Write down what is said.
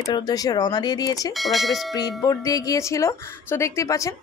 উদ্দেশ্যে রওনা দিয়ে দিয়েছে। ওরা সবাই স্পিড বোট দিয়ে গিয়েছিল। সো দেখতেই পাচ্ছেন।